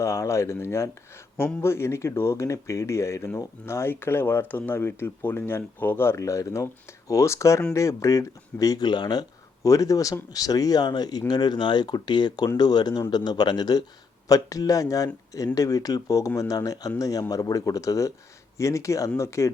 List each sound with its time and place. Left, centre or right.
0.0 s speech: left
8.8 s speech: left
9.6 s speech: left
14.3 s speech: left